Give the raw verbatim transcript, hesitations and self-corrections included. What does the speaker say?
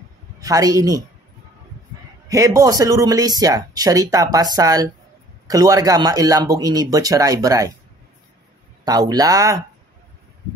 Hari ini, heboh seluruh Malaysia cerita pasal keluarga Mail Lambung ini bercerai-berai. Taulah.